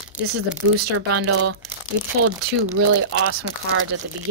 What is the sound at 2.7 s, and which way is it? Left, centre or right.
Speech, right.